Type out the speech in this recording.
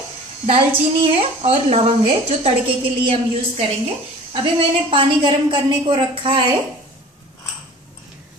दालचीनी है और लवंग है जो तड़के के लिए हम यूज़ करेंगे। अभी मैंने पानी गर्म करने को रखा है।